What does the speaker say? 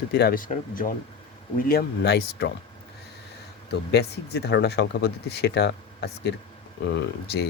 পদ্ধতির আবিষ্কারক John William নাইস্ট্রম। তো বেসিক যে ধারণা সংখ্যা পদ্ধতি, সেটা আজকের যে